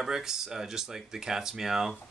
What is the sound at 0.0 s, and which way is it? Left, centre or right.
Speech, centre.